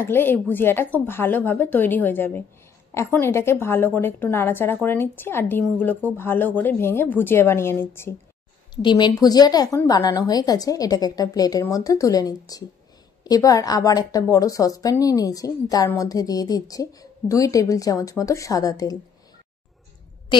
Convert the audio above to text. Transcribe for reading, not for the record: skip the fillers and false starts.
থাকলে এই ভুজিয়াটা খুব ভালোভাবে তৈরি হয়ে যাবে। এখন এটাকে ভালো করে একটু নাড়াচাড়া করে নিচ্ছি আর ডিমগুলোকেও ভালো করে ভেঙে ভুজিয়া বানিয়ে নিচ্ছি। ডিমের ভুজিয়াটা এখন বানানো হয়ে গেছে, এটাকে একটা প্লেটের মধ্যে তুলে নিচ্ছি। এবার আবার একটা বড় সসপ্যান নিয়ে নিয়েছি, তার মধ্যে দিয়ে দিচ্ছি 2 টেবিল চামচ মতো সাদা তেল।